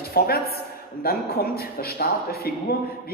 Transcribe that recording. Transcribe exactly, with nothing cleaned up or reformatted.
Vorwärts und dann kommt der Start der Figur.